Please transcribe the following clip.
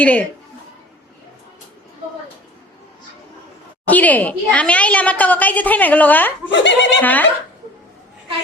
রে কি রে, আমি আইলাম আর তোকে কাইজে থাইমা গেল গা। হ্যাঁ।